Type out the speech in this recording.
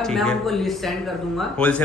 मैं उनको list send कर दूंगा। होलसेल।